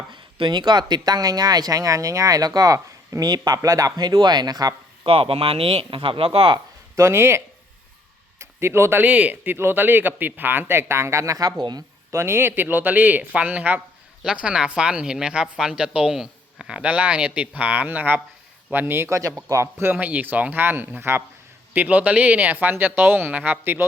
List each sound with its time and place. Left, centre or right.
0.1 s speech: right
3.2 s speech: right
5.9 s speech: right
6.9 s speech: right
9.0 s speech: centre; by 11.5 s right
12.1 s a woman's voice: right
21.7 s speech: centre